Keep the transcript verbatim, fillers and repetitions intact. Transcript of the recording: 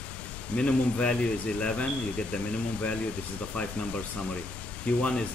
Minimum value is eleven. You get the minimum value. This is the five number summary. Q one is